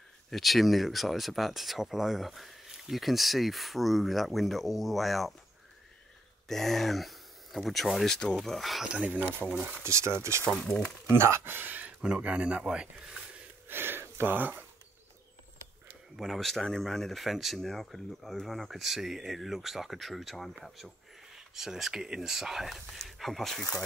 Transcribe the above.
The chimney looks like it's about to topple over. You can see through that window all the way up. Damn. I would try this door, but I don't even know if I want to disturb this front wall. Nah, we're not going in that way. But when I was standing round the fence in there, I could look over and I could see it looks like a true time capsule. So let's get inside. I must be crazy.